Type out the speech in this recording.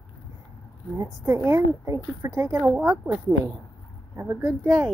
And that's the end. Thank you for taking a walk with me. Have a good day.